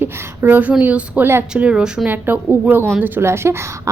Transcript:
রসুন ইউজ করলে অ্যাকচুয়ালি রসুনের একটা উগ্র গন্ধ চলে আসে।